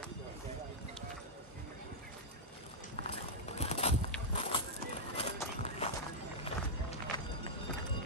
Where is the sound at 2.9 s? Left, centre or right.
Centre.